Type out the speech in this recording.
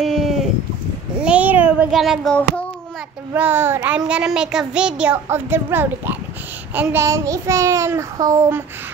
Later, we're gonna go home at the road. I'm gonna make a video of the road again. And then if I'm home,